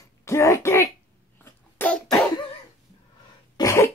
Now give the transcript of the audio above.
Kick.